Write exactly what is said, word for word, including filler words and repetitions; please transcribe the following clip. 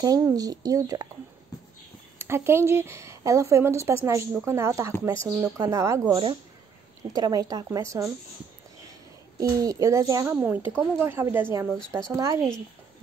Candy e o Dragon. A Candy, ela foi uma dos personagens do meu canal, tava começando meu canal agora. Literalmente tava começando. E eu desenhava muito. E como eu gostava de desenhar meus personagens,